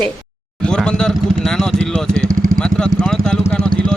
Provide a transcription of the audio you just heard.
પોરબંદર ખૂબ નાનો જિલ્લો છે, માત્ર 3 તાલુકાનો જિલ્લો.